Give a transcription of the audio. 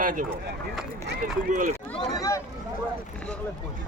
দেবো।